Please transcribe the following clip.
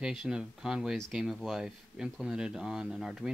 Of Conway's Game of Life implemented on an Arduino.